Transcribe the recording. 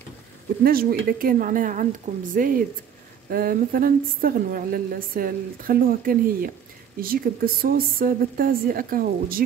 وتنجموا إذا كان معناها عندكم زايد مثلا تستغنوا على تخلوها كان هي، يجيكم كالصوص بالتازية اكا هو.